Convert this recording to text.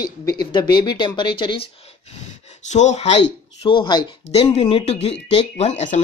If the baby temperature is so high, then we need to take one SMS.